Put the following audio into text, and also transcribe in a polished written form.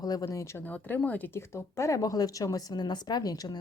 Вони нічого не отримують, і ті, хто перемогли в чомусь, вони насправді нічого не